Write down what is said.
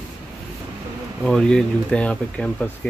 और ये जूते हैं यहाँ पे कैंपस के।